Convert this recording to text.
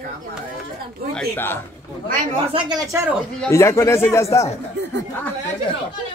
Ahí está. Ay, mejor sáquela, chero. Y ya con ese ya está.